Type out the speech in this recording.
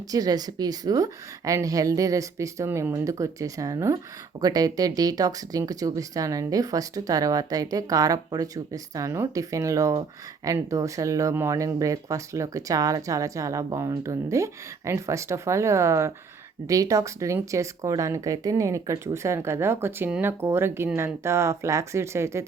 మంచి recipes and healthy రెసిపీస్తో మేము ముందుకు వచ్చేసాను. ఒకటైతే డీటాక్స్ డ్రింక్ చూపిస్తానండి ఫస్ట్, తర్వాత అయితే కారప్పొడి చూపిస్తాను. టిఫిన్లో అండ్ దోశల్లో, మార్నింగ్ బ్రేక్ఫాస్ట్లోకి చాలా చాలా చాలా బాగుంటుంది. And first of all detox drink చేసుకోవడానికైతే నేను ఇక్కడ చూశాను కదా, ఒక చిన్న కూర గిన్నెంత ఫ్లాక్స్ సీడ్స్ అయితే.